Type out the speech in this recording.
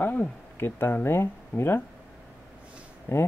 ¿Qué tal, eh? Mira.